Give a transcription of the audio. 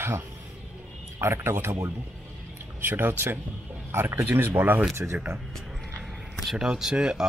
হ্যাঁ, আরেকটা কথা বলবো, সেটা হচ্ছে আরেকটা জিনিস বলা হয়েছে যেটা, সেটা হচ্ছে।